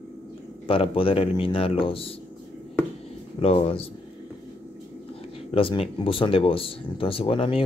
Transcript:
Para poder eliminar los buzón de voz. Entonces, bueno, amigos.